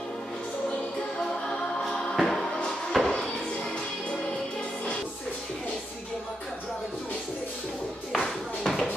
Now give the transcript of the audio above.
Hennessy in my cup, driving through the sticks.